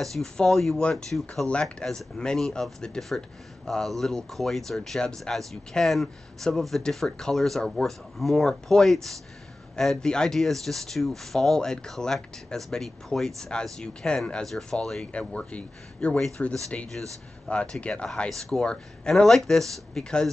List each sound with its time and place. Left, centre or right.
0.0 s speech: centre